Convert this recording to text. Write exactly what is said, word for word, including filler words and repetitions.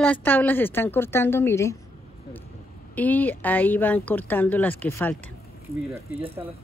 Las tablas se están cortando, mire. Y ahí van cortando las que faltan. Mira, aquí ya están las.